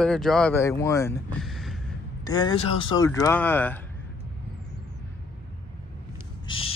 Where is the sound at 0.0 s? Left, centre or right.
Centre.